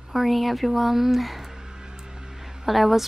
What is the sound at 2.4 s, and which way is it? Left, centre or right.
Speech, centre.